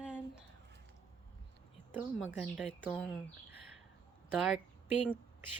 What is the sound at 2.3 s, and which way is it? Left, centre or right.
Speech, centre.